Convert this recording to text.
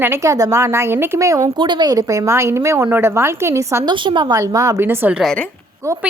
நினைக்காதம்மா, நான் என்னைக்குமே உன் கூடவே இருப்பேம்மா, இனிமே உன்னோட வாழ்க்கையை நீ சந்தோஷமா வாழ்மா அப்படின்னு சொல்றாரு. கோபி.